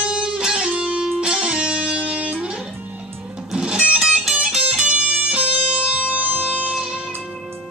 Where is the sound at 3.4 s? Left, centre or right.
Centre.